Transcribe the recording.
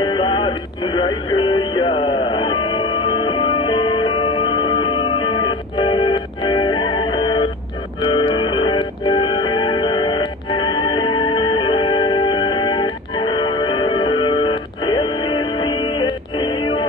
Stalingrad.